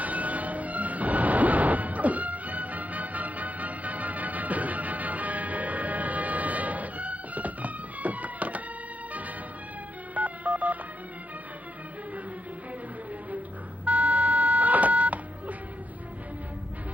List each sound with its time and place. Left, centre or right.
0.0 s music: right
10.1 s telephone dialing: right
13.8 s a sound: right